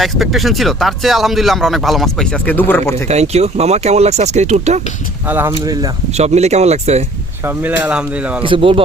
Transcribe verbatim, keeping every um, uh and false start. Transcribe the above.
Expectation ছিল তার চেয়ে আলহামদুলিল্লাহ আমরা অনেক ভালো মাছ পাইছি আজকে দুপুরের পর থেকে। Thank you মামা, কেমন লাগছে আজকে এই ট্যুরটা? আলহামদুলিল্লাহ। সব মিলে কেমন লাগছে? সব মিলে আলহামদুলিল্লাহ ভালো। কিছু বলবো?